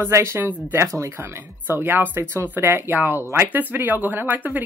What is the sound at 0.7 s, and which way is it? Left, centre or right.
Speech, right.